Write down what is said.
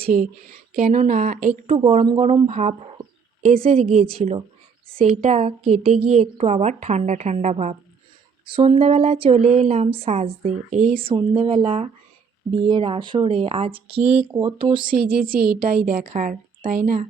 কেননা একটু গরম গরম ভাব এসে গিয়েছিল, সেইটা কেটে গিয়ে একটু আবার ঠান্ডা ঠান্ডা ভাব। সন্ধ্যাবেলা চলে এলাম সাজতে। এই সন্ধ্যাবেলা বিয়ের আসরে আজ কে কত সেজেছে এটাই দেখার, তাই না?